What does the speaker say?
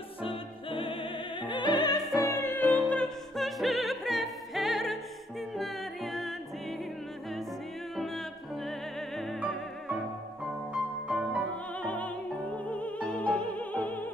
Se tait, c'est l'autre que je préfère. Il n'a rien dit, mais il me plaît. L'amour.